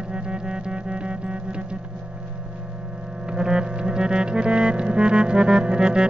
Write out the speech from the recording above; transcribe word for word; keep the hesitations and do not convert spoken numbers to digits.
(no speech)